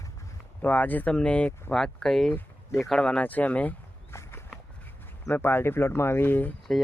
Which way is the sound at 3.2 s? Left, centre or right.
Left.